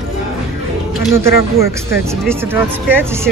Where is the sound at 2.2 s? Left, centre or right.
Centre.